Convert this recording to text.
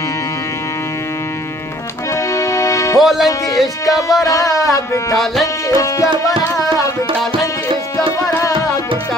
हो लंगी इश्क बरा बिठा, लंगी इश्क बरा बिठा, लंगी इश्क बरा बिठा।